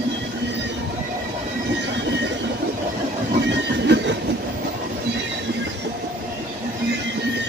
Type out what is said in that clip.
(no speech)